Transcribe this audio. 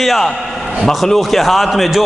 लिया। मखलूक के हाथ में जो।